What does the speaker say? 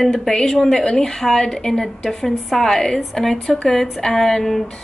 And the beige one they only had in a different size, and I took it and